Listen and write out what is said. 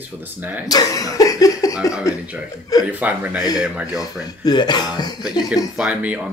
For the snags. No, I'm only joking. You'll find Renee there, my girlfriend. Yeah. But you can find me on